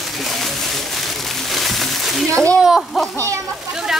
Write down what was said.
O! Dobra.